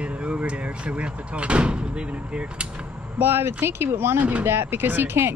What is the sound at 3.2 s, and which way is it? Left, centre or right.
Speech, right.